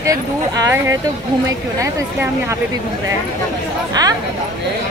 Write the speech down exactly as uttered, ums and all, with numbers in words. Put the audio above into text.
दूर आए हैं तो घूमे क्यों ना है, तो इसलिए हम यहाँ पे भी घूम रहे हैं। आ?